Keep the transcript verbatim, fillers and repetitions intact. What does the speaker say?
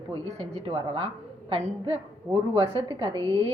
போய் செஞ்சுட்டு வரலாம். கண்டிப்பாக ஒரு வருஷத்துக்கு அதே.